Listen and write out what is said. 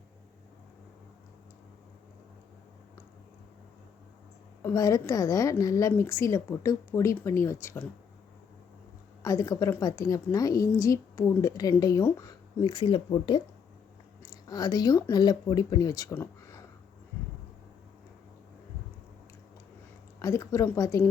வறுத்து அதை நல்லா மிக்சியில் போட்டு பொடி பண்ணி வச்சுக்கணும். அதுக்கப்புறம் பார்த்திங்க அப்படின்னா இஞ்சி பூண்டு ரெண்டையும் மிக்சியில் போட்டு அதையும் நல்லா பொடி பண்ணி வச்சுக்கணும். அதுக்கப்புறம் பார்த்திங்கன்னா.